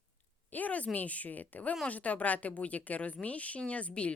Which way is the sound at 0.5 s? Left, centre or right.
Left.